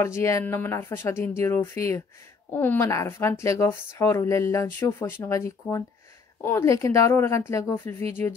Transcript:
ديالنا ما نعرف اش غادي نديرو فيه، وما نعرف غنتلاقاو في السحور ولا لا، نشوفوا شنو غادي يكون، ولكن ضروري غنتلاقاو في الفيديو.